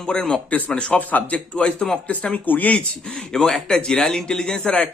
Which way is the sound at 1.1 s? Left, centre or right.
Left.